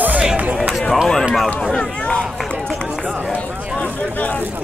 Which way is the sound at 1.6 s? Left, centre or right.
Left.